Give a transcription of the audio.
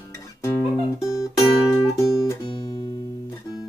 (no speech)